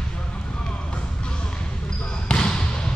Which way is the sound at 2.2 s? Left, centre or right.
Left.